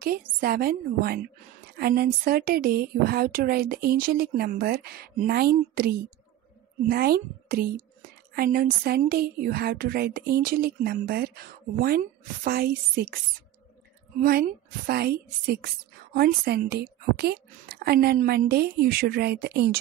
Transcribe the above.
Okay, 7 1. And on Saturday you have to write the angelic number 93 93. And on Sunday you have to write the angelic number 156 156 on Sunday. Okay, and on Monday you should write the angelic